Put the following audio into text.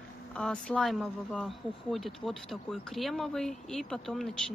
С лаймового уходит вот в такой кремовый и потом начинает.